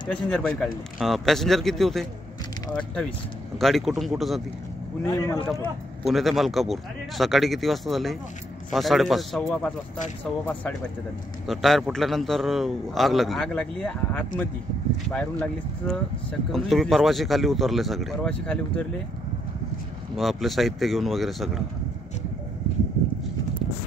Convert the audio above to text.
Passenger बाहेर काढले. हां, पॅसेंजर किती होते? 28. गाडी कुठून कुठं जाते? पुणे मलकापूर. पुणे ते मलकापूर. सकाळी किती वाजता झाले? 5, 5:30? 5:15 वाजता, 5:15 5:30च्या दरम्यान. तर टायर फुटल्यानंतर आग लागली? आग लागली आतमध्ये, बाहेरून लागली तर शक्यतो. मग तुम्ही परवाशी खाली उतरले सगळे? परवाशी खाली उतरले. मग आपले साहित्य घेऊन वगैरे सगळं.